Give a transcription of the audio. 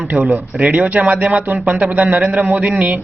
ठेवलं. रेडिओच्या माध्यमातून पंतप्रधान नरेंद्र मोदींनी.